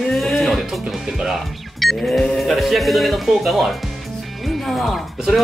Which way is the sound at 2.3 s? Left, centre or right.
Centre.